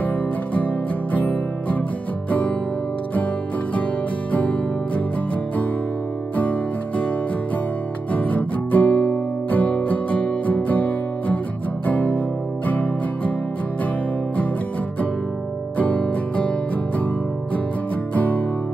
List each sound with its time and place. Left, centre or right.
1.1 s music: left
4.3 s music: left
6.3 s music: left
8.1 s music: left
15.8 s music: left
18.1 s music: left